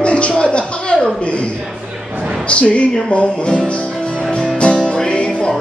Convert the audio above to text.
They tried to hire me. Senior moments. Brain fart.